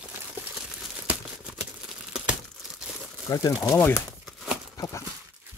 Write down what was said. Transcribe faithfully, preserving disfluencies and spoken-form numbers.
깔 때는 과감하게 팍팍.